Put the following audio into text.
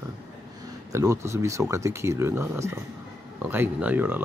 Det låter som vi ska åka till Kiruna nästan. Det regnar gör det.